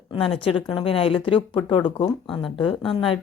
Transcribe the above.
നനച്ചെടുക്കണം. പിന്നെ അതിലിത്തിരി ഉപ്പിട്ട് കൊടുക്കും. എന്നിട്ട് നന്നായിട്ട്.